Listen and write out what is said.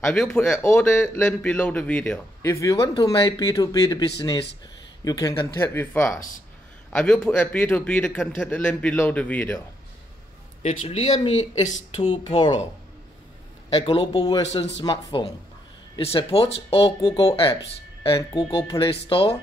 I will put all the link below the video. If you want to make B2B business, you can contact with us. I will put a B2B contact link below the video. It's Realme X2 Pro, a global version smartphone. It supports all Google apps and Google Play Store.